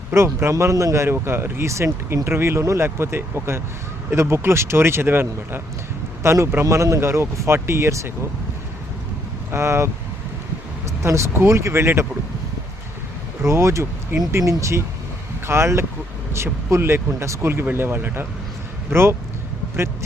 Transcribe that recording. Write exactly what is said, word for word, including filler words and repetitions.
Bro, Brahmanandam గారి ఒక recent ఇంటర్వ్యూలోనూ లేకపోతే ఒక ఏదో బుక్లో స్టోరీ చదివాను అనమాట. తను బ్రహ్మానందం గారు ఒక forty years ago తను స్కూల్కి వెళ్ళేటప్పుడు రోజు ఇంటి నుంచి కాళ్ళకు చెప్పులు లేకుండా స్కూల్కి వెళ్ళేవాళ్ళట బ్రో. ప్రతి.